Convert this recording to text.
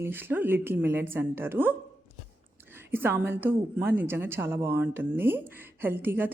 ఇంగ్లీష్లో little millets అంటారు. ఈ సామెలతో ఉప్మా నిజంగా చాలా బాగుంటుంది, హెల్తీగా.